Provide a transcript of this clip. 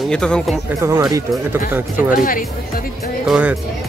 Y estos son aritos, estos que están aquí son aritos. Aritos, toditos. Todos estos.